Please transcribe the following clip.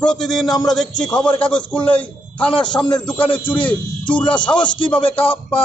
প্রতিদিন আমরা দেখছি খবরের কাগজ খুললেই থানার সামনের দোকানে চুরি, চুররা সাহস কিভাবে?